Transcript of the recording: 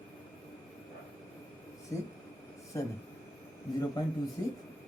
6 7, 0.26।